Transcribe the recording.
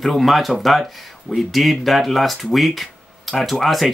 Through much of that. We did that last week. To us a